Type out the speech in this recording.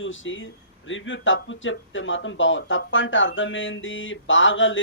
చూసి రివ్యూ తప్పు చెప్తే మాత్రం బాగుంది. తప్పు అంటే అర్థమైంది బాగా.